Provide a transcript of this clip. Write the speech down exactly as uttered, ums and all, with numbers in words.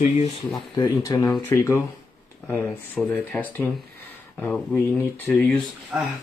To use like the internal trigger uh, for the testing, uh, we need to use uh,